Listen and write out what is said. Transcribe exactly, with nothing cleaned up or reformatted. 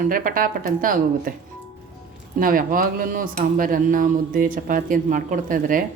ಪಟಾಪಟ್ ಅಂತ ಆಗೋಗುತ್ತೆ. ನಾವು ಯಾವಾಗ್ಲೂ ಸಾಂಬಾರು, ಅನ್ನ, ಮುದ್ದೆ, ಚಪಾತಿ ಅಂತ ಮಾಡ್ಕೊಡ್ತಾಯಿದ್ರೆ.